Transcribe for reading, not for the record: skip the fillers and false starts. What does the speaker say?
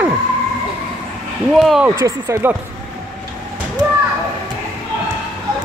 Wow, ce sus ai dat!